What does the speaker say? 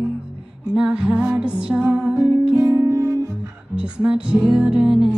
And I had to start again, just my children.